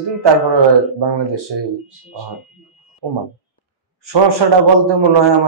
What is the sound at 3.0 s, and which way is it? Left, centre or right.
Speech, right.